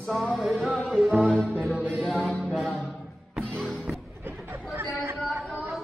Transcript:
Side of life, diddly down, down.